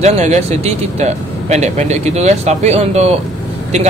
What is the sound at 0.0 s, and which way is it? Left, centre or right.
A man's voice, right.